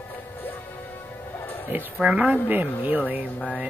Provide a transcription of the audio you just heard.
This reminds me of Melee, but.